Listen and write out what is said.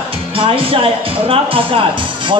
หายใจรับอากาศพอ